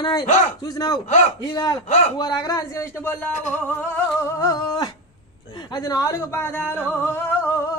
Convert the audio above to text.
చూసినావు ఈవేళ ఓ రకరాని శివకృష్ణ బొల్లావో అది నాలుగు పాదాలు.